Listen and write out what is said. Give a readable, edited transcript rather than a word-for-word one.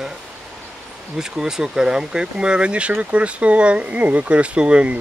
Вузьковисока рамка, яку ми раніше використовували, ну, використовуємо.